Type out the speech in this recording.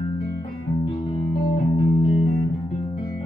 (no speech)